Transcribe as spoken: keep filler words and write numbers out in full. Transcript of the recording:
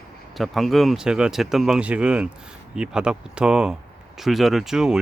자, 방금 제가 쟀던 방식은 이 바닥부터 줄자를 쭉